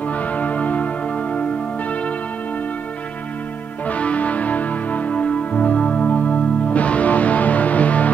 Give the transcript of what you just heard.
(no speech)